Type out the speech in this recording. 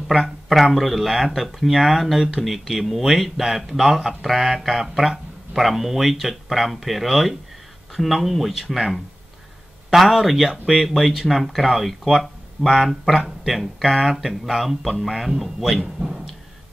ប្រាក់500ដុល្លារទៅផ្ញើនៅធនាគារមួយដែលផ្ដល់អត្រាការប្រាក់6.5%ក្នុងមួយឆ្នាំ។ តើរយៈពេល3ឆ្នាំក្រោយគាត់បានប្រាក់ទាំងការទាំងដើមប៉ុន្មានមកវិញ?